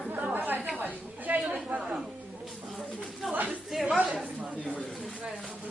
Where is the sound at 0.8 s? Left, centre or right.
Right.